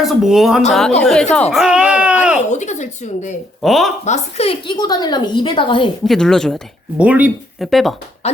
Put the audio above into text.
해서 뭐 한다는 건데? 자, 이렇게 해서. 아니, 어디가 제일 추운데? 어? 마스크에 끼고 다니려면 입에다가 해. 이렇게 눌러줘야 돼. 멀리 빼봐.